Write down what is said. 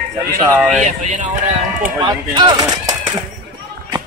Ya tú sabes. Eso llena ahora un poco.